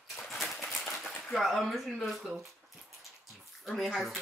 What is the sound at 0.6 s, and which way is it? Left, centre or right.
Typewriter, centre.